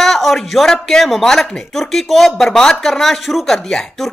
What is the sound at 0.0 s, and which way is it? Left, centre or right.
Speech, centre.